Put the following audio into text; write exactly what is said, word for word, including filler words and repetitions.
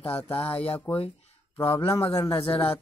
आता है या कोई प्रॉब्लम अगर नज़र आता।